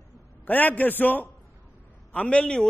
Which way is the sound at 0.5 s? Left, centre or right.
Left.